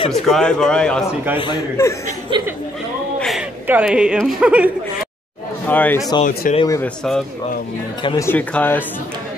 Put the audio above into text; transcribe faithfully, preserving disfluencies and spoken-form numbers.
Subscribe, alright, I'll see you guys later. God, I hate him. Alright, so today we have a sub um, chemistry class.